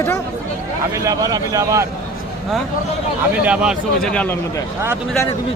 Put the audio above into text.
আমি লেবার, আমি লেবার। হ্যাঁ, আমি লেবার, তুমি জানি আল্লাহর মধ্যে। হ্যাঁ, তুমি জানি তুমি।